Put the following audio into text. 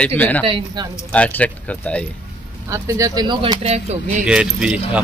Life में है ना, अट्रैक्ट करता है ये। आते जाते लोग अट्रैक्ट हो गए। गेट भी।